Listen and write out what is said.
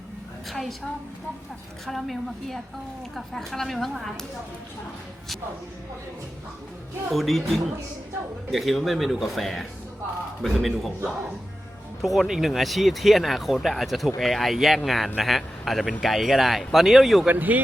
ใครชอบพวกแบบคาราเมลมาคิอาโต้กาแฟคาราเมลทั้งหลาย โอ้ดีจริง อย่าคิดว่าเป็นเมนูกาแฟ มันคือเมนูของหวาน ทุกคนอีกหนึ่งอาชีพที่อนาคตอะอาจจะถูก AI แย่งงานนะฮะ อาจจะเป็นไกด์ก็ได้ ตอนนี้เราอยู่กันที่